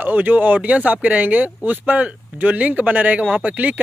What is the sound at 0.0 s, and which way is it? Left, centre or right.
Speech, right.